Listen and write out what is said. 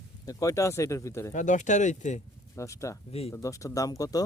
কয়টা আছে এটার ভিতরে? প্রায় 10টা রয়েছে। 10টা? জি। তো 10টার দাম কত?